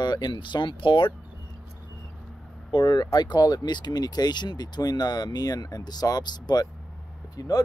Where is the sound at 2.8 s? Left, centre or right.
Left.